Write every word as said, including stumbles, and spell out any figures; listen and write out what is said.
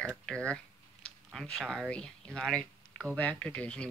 Character. I'm sorry. You gotta go back to Disney.